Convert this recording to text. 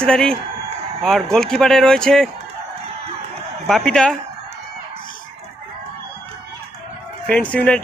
আর গোলকিপারে রয়েছে বাপিদা। Friends United.